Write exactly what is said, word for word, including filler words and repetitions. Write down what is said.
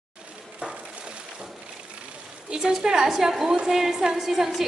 이천십팔 아시아 모델상 시상식.